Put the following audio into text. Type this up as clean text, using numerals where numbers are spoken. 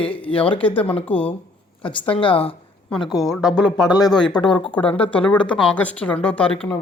ఎవరికైతే మనకు ఖచ్చితంగా మనకు డబ్బులు పడలేదో ఇప్పటి వరకు కూడా, అంటే తొలి విడతను ఆగస్టు 2వ తారీఖున.